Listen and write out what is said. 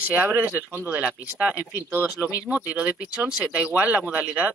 Se abre desde el fondo de la pista. En fin, todo es lo mismo, tiro de pichón, se da igual la modalidad.